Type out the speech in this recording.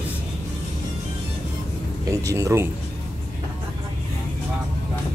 Engine room.